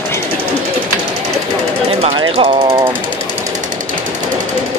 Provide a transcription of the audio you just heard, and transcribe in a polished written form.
希望呢個。